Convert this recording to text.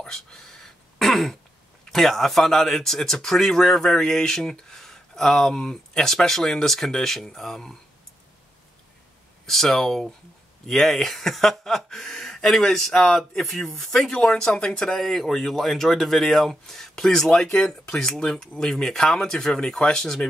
Yeah, I found out it's a pretty rare variation, especially in this condition. So, yay. Anyways, if you think you learned something today or you enjoyed the video, please like it. Please leave me a comment if you have any questions. Maybe.